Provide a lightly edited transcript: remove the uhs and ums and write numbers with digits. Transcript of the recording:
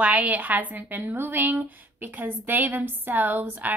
Why it hasn't been moving, because they themselves are